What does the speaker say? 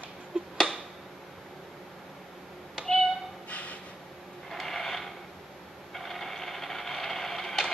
(no speech)